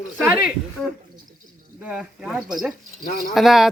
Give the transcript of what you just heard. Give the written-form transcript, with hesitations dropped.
சரி, இந்த யார் பாது? அந்த.